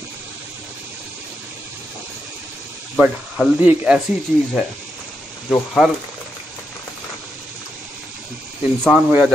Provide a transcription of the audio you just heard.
But हल्दी एक ऐसी चीज़ है जो हर इंसान हो या।